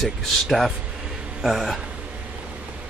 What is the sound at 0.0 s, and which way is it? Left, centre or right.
Speech, centre.